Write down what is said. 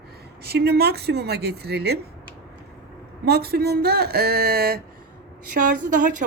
Şimdi maksimuma getirelim. Maksimumda şarjı daha çabuk.